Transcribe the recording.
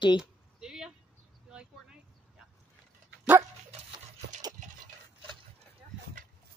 Do you? You like Fortnite? Yeah.